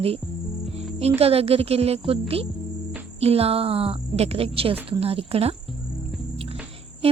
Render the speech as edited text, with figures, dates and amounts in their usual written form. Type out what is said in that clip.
ఇంకా దగ్గరికి వెళ్ళే కొద్దీ ఇలా డెకరేట్ చేస్తున్నారు ఇక్కడ.